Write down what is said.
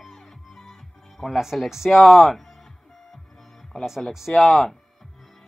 Con la selección. Con la selección.